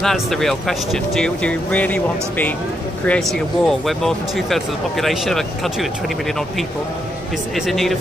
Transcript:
That's the real question. Do you really want to be creating a war where more than two-thirds of the population of a country with 20 million odd people is in need of